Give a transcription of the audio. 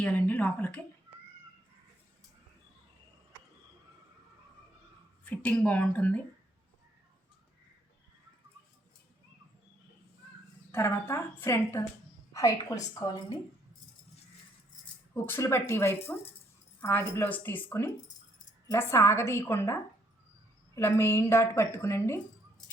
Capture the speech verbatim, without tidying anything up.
తీయాలండి లోపలికి. ఫిట్టింగ్ బాగుంటుంది. తర్వాత ఫ్రంట్ హైట్ కొలుసుకోవాలండి. ఉక్సులు పట్టి వైపు ఆది బ్లౌజ్ తీసుకుని ఇలా సాగదీయకుండా ఇలా మెయిన్ డాట్ పట్టుకునండి.